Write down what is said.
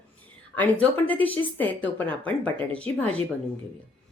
आणि जोपर्यंत ती शिजते तोपर्यंत आपण बटाट्याची भाजी बनवून घेऊया.